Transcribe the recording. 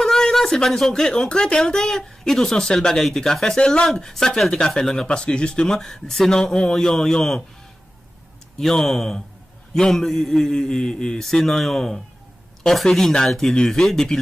Anyen nan, Silvani se yon kreten l te ye. Li di w se yon sèl bagay li te ka fè, se lang. Sa k fè l te ka fè lang lan? Paske jisteman, se nan yon òfelina l te leve depi.